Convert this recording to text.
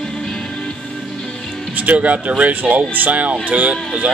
Still got the original old sound to it.